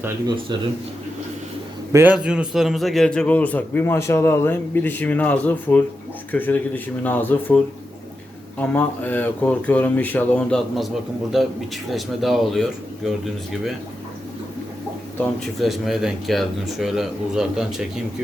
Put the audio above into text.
Detaylı gösteririm. Beyaz yunuslarımıza gelecek olursak bir maşallah alayım. Bir dişimin ağzı full. Şu köşedeki dişimin ağzı full. Ama korkuyorum inşallah onu da atmaz. Bakın burada bir çiftleşme daha oluyor. Gördüğünüz gibi. Tam çiftleşmeye denk geldim. Şöyle uzaktan çekeyim ki.